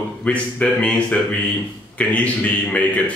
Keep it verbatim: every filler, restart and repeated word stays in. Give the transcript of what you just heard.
Which that means that we can easily make it.